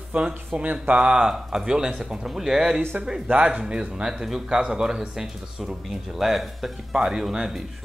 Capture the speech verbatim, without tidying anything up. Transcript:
Funk fomentar a violência contra a mulher, e isso é verdade mesmo, né? Teve o caso agora recente da Surubim de Leve, puta que pariu, né, bicho?